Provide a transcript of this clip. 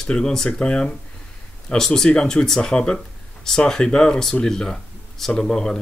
Tregon se këta janë ashtu si i kanë quajtur sahabët, sahiba Rasulillah sallallahu alaihi.